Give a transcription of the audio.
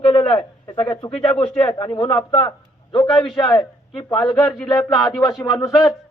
केलेलं आहे. हे सगळ्या चुकीच्या गोष्टी आहेत. आणि म्हणून आपला जो काय विषय आहे की पालघर जिल्ह्यातला आदिवासी माणूसच.